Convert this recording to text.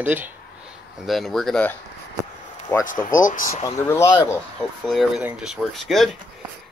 And then we're gonna watch the volts on the reliable. Hopefully everything just works good.